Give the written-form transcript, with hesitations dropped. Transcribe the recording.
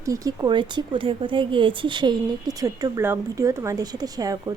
কী কী করেছি, কোথায় কোথায় গিয়েছি সেই নিয়ে একটি ছোট্ট ব্লগ ভিডিও তোমাদের সাথে শেয়ার করছি।